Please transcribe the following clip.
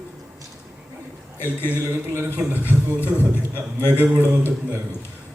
LKGയിലൊക്കെ പിള്ളേരെ കൊണ്ടാക്കാൻ പോകുന്ന പോലെ അമ്മയൊക്കെ കൂടെ വന്നിട്ടുണ്ടായിരുന്നു.